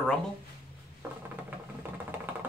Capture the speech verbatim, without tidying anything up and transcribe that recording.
Rumble?